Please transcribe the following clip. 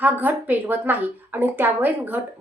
हा घट पेलवत नाही आणि त्यामुळे घट.